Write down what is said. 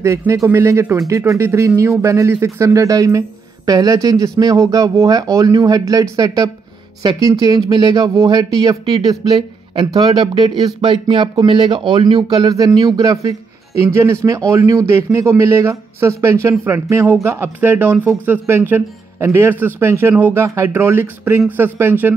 देखने को मिलेंगे 2023 न्यू बेनेली 600i में। पहला चेंज इसमें होगा वो है all new headlight setup. Second change मिलेगा वो है TFT display. And third update इस बाइक में आपको मिलेगा all new colours and new graphic. Engine इसमें ऑल न्यू देखने को मिलेगा। सस्पेंशन फ्रंट में होगा upside down fork suspension and rear suspension होगा hydraulic spring suspension.